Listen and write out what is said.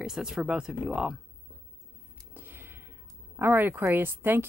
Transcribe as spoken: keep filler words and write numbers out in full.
That's for both of you all. All right, Aquarius, thank you.